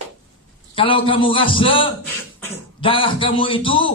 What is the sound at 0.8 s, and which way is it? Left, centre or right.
Speech, centre.